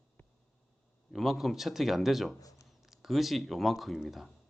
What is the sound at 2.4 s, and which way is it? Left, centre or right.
Shuffling cards, left.